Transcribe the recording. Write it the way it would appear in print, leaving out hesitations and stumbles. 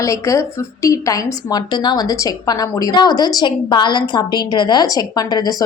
நாளைக்கு 50 டைம்ஸ் மட்டும்தான் வந்து செக் பண்ண முடியும். அதாவது செக் பேலன்ஸ் அப்படின்றத செக் பண்ணுறது.